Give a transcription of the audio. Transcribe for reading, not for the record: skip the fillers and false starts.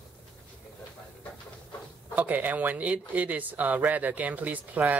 Okay, and when it is red again, please press.